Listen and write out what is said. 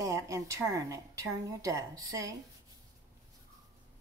That and turn it. Turn your dough, see?